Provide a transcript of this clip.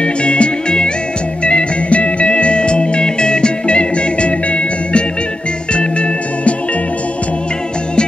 (no speech)